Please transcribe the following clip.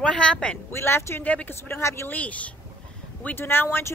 What happened? We left you in there because we don't have your leash. We do not want you.